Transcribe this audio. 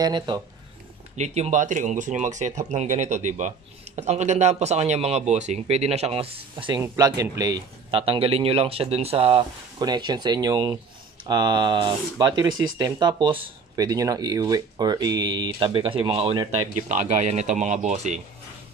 Nito. Lithium battery kung gusto niyo mag-set up ng ganito, di ba? At ang kagandahan pa sa kanya, mga bossing, pwede na siya kasing plug and play. Tatanggalin niyo lang siya dun sa connection sa inyong battery system, tapos pwede niyo nang iiwi or itabi kasi mga owner type jeep na kagaya nito, mga bossing.